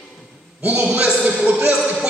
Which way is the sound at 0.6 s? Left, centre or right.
Right.